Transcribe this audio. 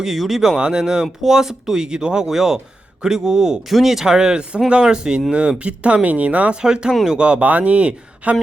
여기 유리병 안에는 포화습도이기도 하고요. 그리고 균이 잘 성장할 수 있는 비타민이나 설탕류가 많이